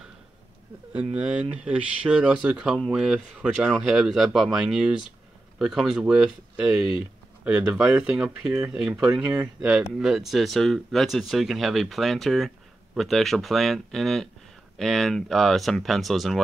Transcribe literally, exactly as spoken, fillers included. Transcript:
And then it should also come with, which I don't have because I bought mine used, but it comes with a like a divider thing up here that you can put in here that lets it so lets it so you can have a planter with the actual plant in it, and uh, some pencils and what.